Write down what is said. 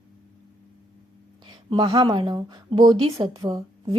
महामानव, Bodhisattva.